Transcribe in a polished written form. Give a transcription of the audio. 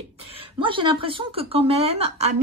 Moi, j'ai l'impression que quand même, à